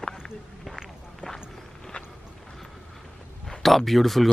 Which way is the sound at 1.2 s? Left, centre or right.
Left.